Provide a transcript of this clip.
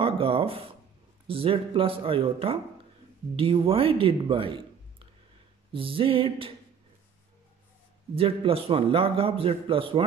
Of z plus iota divided by z plus 1, log of z plus 1.